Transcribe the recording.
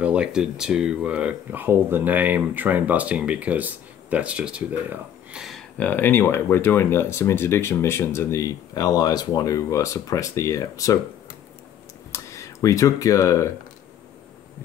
Elected to hold the name Trainbusting because that's just who they are. Anyway, we're doing some interdiction missions and the Allies want to suppress the air. So we took